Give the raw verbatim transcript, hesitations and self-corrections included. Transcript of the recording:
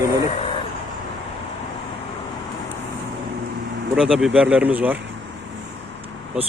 Dönelim. Burada biberlerimiz var.